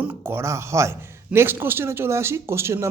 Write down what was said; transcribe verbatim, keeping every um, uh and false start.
করা হয়। নেক্সট কোশ্চেনে চলে আসি, কোশ্চেন।